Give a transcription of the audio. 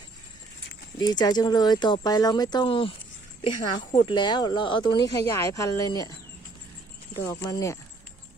ดีใจจังเลยต่อไปเราไม่ต้องไปหาขุดแล้ว เราเอาตรงนี้ขยายพันธุ์เลยเนี่ย ดอกมันเนี่ย